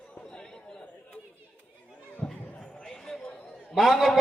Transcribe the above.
Manguppa.